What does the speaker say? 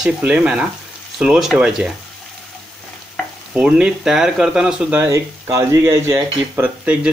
अशी फ्लेम आहे ना स्लोच ठेवायची आहे. फोडणी तयार करताना सुद्धा एक काळजी घ्यायची आहे की प्रत्येक जे